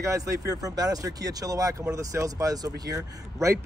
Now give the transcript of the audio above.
Hey guys, Leif here from Bannister Kia Chilliwack. I'm one of the sales advisors over here. Right